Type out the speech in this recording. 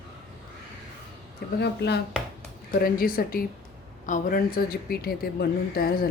हे बघा, आपला करंजीसाठी आवरणचं जे पीठ आहे ते बनवून तयार झालं.